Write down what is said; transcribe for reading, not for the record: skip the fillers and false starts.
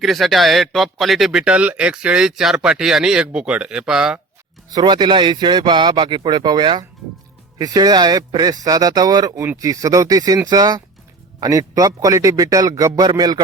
विक्रीसाठी आहे top quality beetle, एक शेळी, चार पाठी आणि एक बोकड. हे पहा, सुरुवातीला ही शेळी पहा, बाकी पुढे पाहूया. ही शेळी आहे फ्रेश सादातावर, उंची 37 इंच आणि top quality beetle Gabbar mail.